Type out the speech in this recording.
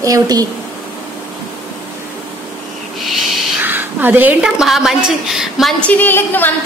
ఏమిటి అదేంటమ్మా మంచి మంచి నీళ్ళకి నువ్వు అంత.